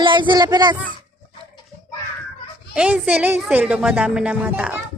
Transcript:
Sila Pinas. Insel, insel. Dumadami na mga tao.